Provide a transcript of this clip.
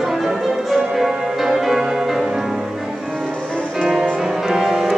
(no speech)